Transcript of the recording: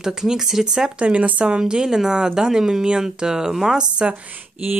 Книг с рецептами на самом деле на данный момент масса, и